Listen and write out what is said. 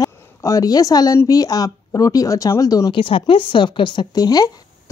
और ये सालन भी आप रोटी और चावल दोनों के साथ में सर्व कर सकते हैं।